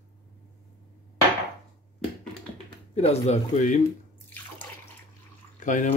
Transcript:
Biraz daha koyayım. Kaynama.